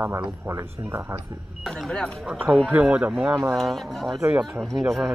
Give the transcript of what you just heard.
帶埋老婆嚟先得，下次。套票我就唔啱啦，買咗入場券入去。